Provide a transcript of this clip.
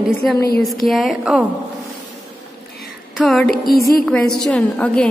इसलिए हमने यूज़ किया है a. Third easy question again.